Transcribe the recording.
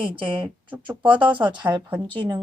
이제 쭉쭉 뻗어서 잘 번지는.